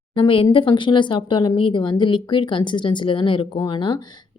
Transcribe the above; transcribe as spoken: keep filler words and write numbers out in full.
நம்ம எந்த ஃபங்க்ஷனில் சாப்பிட்டாலுமே இது வந்து லிக்விட் கன்சிஸ்டன்சியில் தானே இருக்கும். ஆனால்.